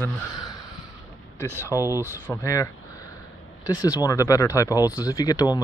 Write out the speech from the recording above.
This hose from here, this is one of the better type of hoses. If you get the one